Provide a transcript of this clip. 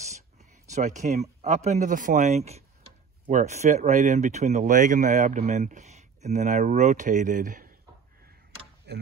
So I came up into the flank where it fit right in between the leg and the abdomen, and then I rotated. And